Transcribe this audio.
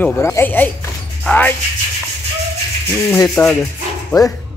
Meu braço. Ei, ei! Ai! Retada. Oi?